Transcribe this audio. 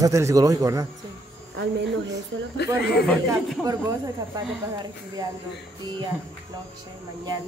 Pasaste el psicológico, ¿verdad? Sí. Al menos eso. Por vos soy capaz de pasar estudiando día, noche, mañana.